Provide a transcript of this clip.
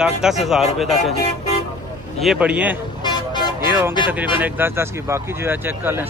1,10,000 रुपये तक है जी। ये पड़ी हैं, ये होंगी तकरीबन एक 10-10 की। बाकी जो है चेक कर लें।